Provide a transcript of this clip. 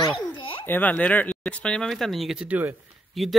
Eva, let her explain it, mamita, and then you get to do it. You did.